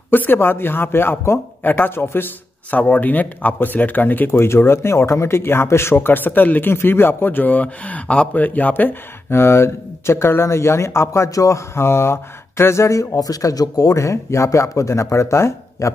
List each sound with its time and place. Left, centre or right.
0.1 s speech: left
2.7 s speech: left
4.3 s a man's voice: left
5.9 s speech: left
6.7 s a man's voice: left